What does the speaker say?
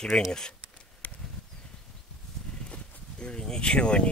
Или нет? Или ничего не.